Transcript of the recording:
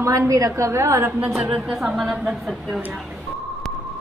सामान भी रखा हुआ है और अपना जरूरत का सामान आप रख सकते हो यहाँ पे।